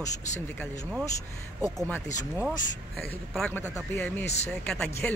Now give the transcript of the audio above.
Συνδικαλισμός, ο κομματισμός, πράγματα τα οποία εμείς καταγγέλνουμε.